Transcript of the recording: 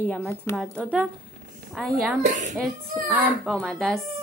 ამათ მარტო და აი ამ ერთ ამ პომადას.